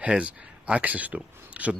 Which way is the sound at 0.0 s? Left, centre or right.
Centre.